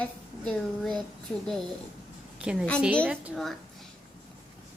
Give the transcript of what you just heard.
Do it today. And Can I see that? this One.